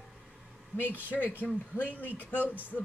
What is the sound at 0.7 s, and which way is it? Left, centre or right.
Speech, left.